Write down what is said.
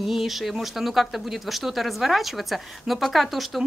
Ниши, может, оно как-то будет во что-то разворачиваться, но пока то, что